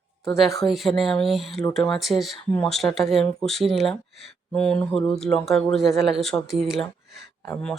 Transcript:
তো দেখো এখানে আমি লোটে মাছের মশলাটাকে আমি কষিয়ে নিলাম, নুন হলুদ লঙ্কা গুঁড়ো যা যা লাগে সব দিয়ে দিলাম। আর।